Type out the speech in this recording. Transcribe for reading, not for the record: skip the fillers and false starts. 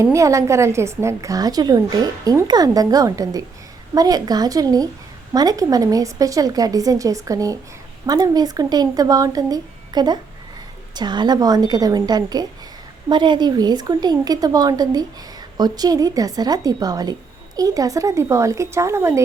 ఎన్ని అలంకారాలు చేసినా గాజులు ఉంటే ఇంకా అందంగా ఉంటుంది. మరి గాజుల్ని మనకి మనమే స్పెషల్గా డిజైన్ చేసుకొని మనం వేసుకుంటే ఎంత బాగుంటుంది కదా. చాలా బాగుంది కదా వినడానికి. మరి అది వేసుకుంటే ఇంకెంత బాగుంటుంది. వచ్చేది దసరా దీపావళి. ఈ దసరా దీపావళికి చాలామంది.